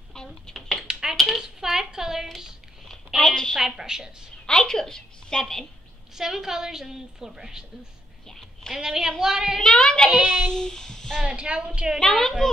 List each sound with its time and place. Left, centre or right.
0.5 s a sound: centre
3.2 s a woman's voice: centre
3.5 s a woman's voice: centre
4.5 s a woman's voice: centre
6.1 s a woman's voice: centre
8.3 s a sound: centre
8.7 s a woman's voice: centre
9.6 s a woman's voice: centre
10.0 s a woman's voice: centre
10.5 s a child's voice: centre
11.2 s a woman's voice: centre
12.0 s a woman's voice: centre